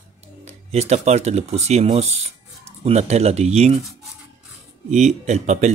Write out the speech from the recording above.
Esta parte le pusimos una tela de jean y el papel.